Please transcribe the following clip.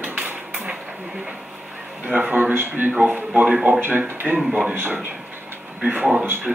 Therefore we speak of body object in body subject, before the split.